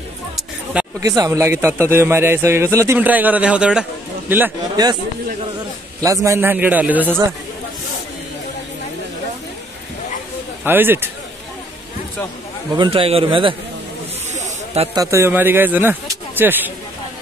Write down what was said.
के छ हाम्रो लागि तातो तातो यो मारी आइसकेको छ। ल तिमी ट्राई गरेर देखाउ त एउटा। लीला यस लाज मान्दैन केटाहरूले जस्तो छ। How is it? म पनि ट्राई गरौँ है त। तातो तातो यो मारी गाइज होइन। चेस।